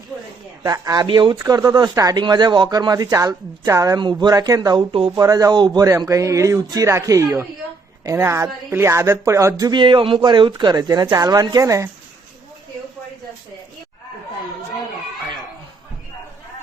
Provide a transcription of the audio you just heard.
આ બી એવું જ કરતો હતો સ્ટાર્ટિંગમાં, જે વોકરમાંથી ચાલ ચાલ એમ ઊભો રાખે ને તો આવું ટો પર જ આવો ઊભો રહે, એમ કઈ એડી ઊંચી રાખે ઈયો. એને આ પેલી આદત પડી. હજુ બી એ અમુક વાર એવું જ કરે છે, એને ચાલવાનું કે ને. ટેવ પડી જશે.